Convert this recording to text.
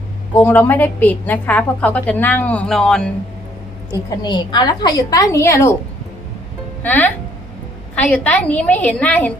กรงเราไม่ได้ปิดนะคะ เพราะเขาก็จะนั่งนอน อีกขเนกเอาแล้วใครอยู่ใต้นี้อะลูก ฮะ ใครอยู่ใต้นี้ไม่เห็นหน้าเห็น